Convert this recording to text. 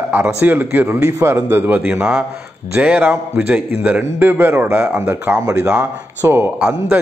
ரசிகர்களுக்கு ரிலீஃபாக இருந்தது பார்த்தீங்கன்னா ஜெயராம் விஜய் இந்த ரெண்டு பேரோட அந்த காமெடி தான். ஸோ அந்த